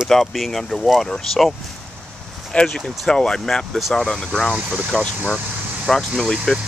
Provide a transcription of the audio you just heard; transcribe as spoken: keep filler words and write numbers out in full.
without being underwater. So as you can tell, I mapped this out on the ground for the customer, approximately fifteen.